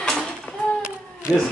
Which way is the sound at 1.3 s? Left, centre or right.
Centre.